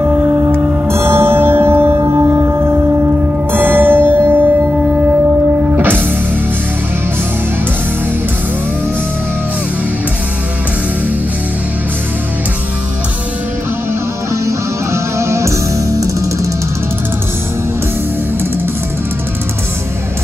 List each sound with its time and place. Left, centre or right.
0.8 s music: right
3.5 s music: right
5.8 s music: right
14.3 s music: right